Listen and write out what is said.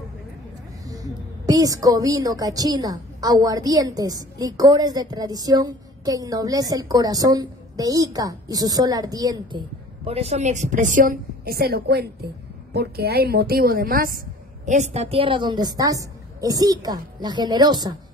Pisco, vino, cachina, aguardientes, licores de tradición que ennoblece el corazón de Ica y su sol ardiente. Por eso mi expresión es elocuente, porque hay motivo de más. Esta tierra donde estás es Ica, la generosa.